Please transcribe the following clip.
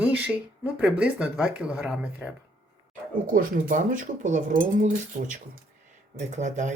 Ну, приблизно 2 кг треба. У кожну баночку по лавровому листочку викладаю.